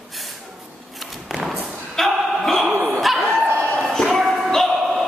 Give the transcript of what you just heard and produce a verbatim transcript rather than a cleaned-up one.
Up, come on. Short, low.